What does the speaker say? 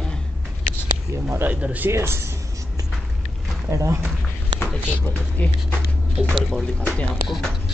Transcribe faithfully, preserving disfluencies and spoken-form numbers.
ये हमारा इधर शेष एड़ा ऊपर के ऊपर का और दिखाते हैं आपको।